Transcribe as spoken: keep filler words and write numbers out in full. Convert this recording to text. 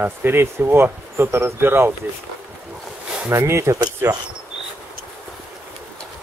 Скорее всего, кто-то разбирал здесь на медь это все.